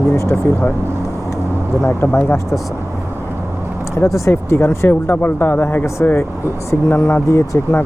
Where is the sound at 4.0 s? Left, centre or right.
Left.